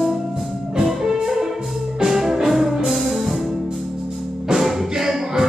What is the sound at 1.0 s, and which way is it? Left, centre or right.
Music, centre.